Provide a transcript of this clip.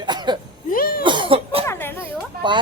कोण आलाय ना ह्यो?